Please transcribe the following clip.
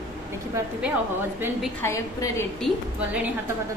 ଦେଖିପାରୁଥିବେ। ଆଉ ହଜବେଣ୍ଡ ବି ଖାଇବାକୁ ପୁରା ରେଡି ଗଲେଣି, ହାତ ଫାତ।